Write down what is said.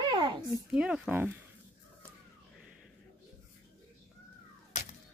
Beautiful.